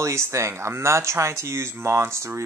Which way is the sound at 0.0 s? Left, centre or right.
Right.